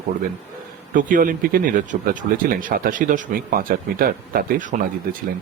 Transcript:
করবেন। টোকিও অলিম্পিকে নীরজ চোপড়া ছুড়েছিলেন 87.58 মিটার, তাতে সোনা জিতেছিলেন।